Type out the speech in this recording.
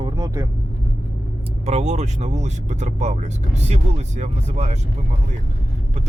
Повернути праворуч на вулицю Петропавлівська. Всі вулиці я вам називаю, щоб ви могли їх.